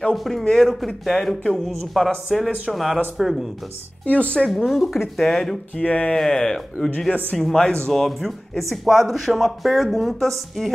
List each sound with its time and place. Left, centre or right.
0.1 s speech: centre
4.0 s speech: left
4.5 s speech: centre
5.8 s speech: left
6.1 s speech: centre